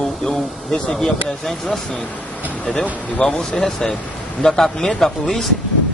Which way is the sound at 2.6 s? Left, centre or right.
Left.